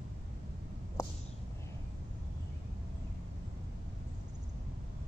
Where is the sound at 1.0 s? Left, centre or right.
Centre.